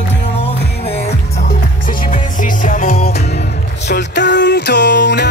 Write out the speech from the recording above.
Movimento. Se ci pensi siamo soltanto una.